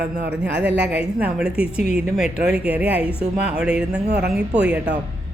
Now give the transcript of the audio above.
എന്ന് പറഞ്ഞു. അതെല്ലാം കഴിഞ്ഞ് നമ്മൾ തിരിച്ച് വീണ്ടും മെട്രോയിൽ കയറി. ഐസൂമ അവിടെ ഇരുന്നങ്ങ് ഉറങ്ങിപ്പോയി കേട്ടോ.